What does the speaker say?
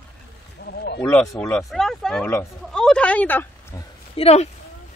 올라왔어, 올라왔어. 올라왔어요? 어, 올라왔어. 어우, 다행이다. 이런.